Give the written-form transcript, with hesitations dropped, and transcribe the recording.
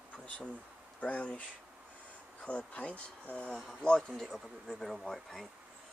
Putting some brownish coloured paint. I've lightened it up a bit with a bit of white paint.